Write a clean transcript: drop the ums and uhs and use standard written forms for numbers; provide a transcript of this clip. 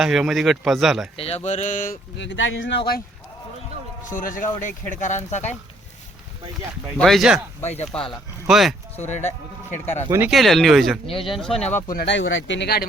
दहाव्यामध्ये गटपास झालाय. त्याच्यावर दाजीचं नाव काय? सूरज गावडे खेडकरांचा काय? बैजा. बैजा पाहला. होय. सूरज खेडकरांचा. कोणी केलेलं नियोजन? नियोजन सोन्या बापून, ड्रायव्हर आहेत, त्यांनी गाडी.